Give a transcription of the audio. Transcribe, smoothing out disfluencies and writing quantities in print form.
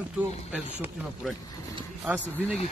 Е защото има проект. Аз винаги